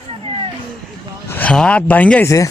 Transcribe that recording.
হাত ভাঙ্গে গেছে।